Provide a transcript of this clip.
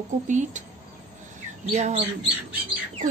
Cocopeat या कोई।